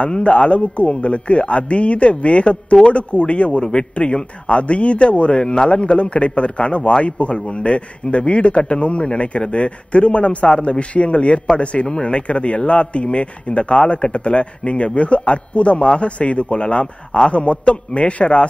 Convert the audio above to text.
அந்த அளவுக்கு உங்களுக்கு அதீத வேகத்தோடு கூடிய ஒரு வெற்றியும் அதீத ஒரு நலன்களும் கிடைப்பதற்கான வாய்ப்புகள் உண்டு. இந்த வீடு கட்டணும்னு நினைக்கிறது, திருமணம் சார்ந்த விஷயங்கள் ஏற்பாடு செய்யணும்னு நினைக்கிறது எல்லாத்தையுமே இந்த காலகட்டத்துல நீங்க வெகு அற்புதமாக செய்து கொள்ளலாம். ஆக மொத்தம் மேஷ ராசி.